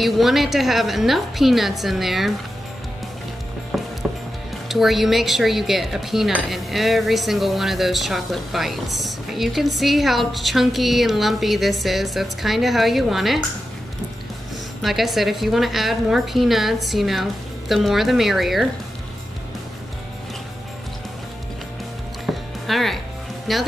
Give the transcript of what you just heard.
You want it to have enough peanuts in there to where you make sure you get a peanut in every single one of those chocolate bites. You can see how chunky and lumpy this is. That's kind of how you want it. Like I said, if you want to add more peanuts, the more the merrier. All right, now